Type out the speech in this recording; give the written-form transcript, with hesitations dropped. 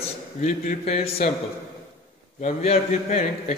We prepare sample. When we are preparing